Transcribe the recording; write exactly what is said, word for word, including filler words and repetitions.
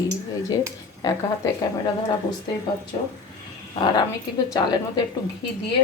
এই যে একা হাতে ক্যামেরা ধরা, বুঝতেই পারছো। আর আমি কিন্তু চালের মধ্যে একটু ঘি দিয়ে।